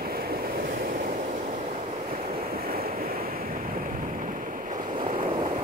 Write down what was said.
(no speech)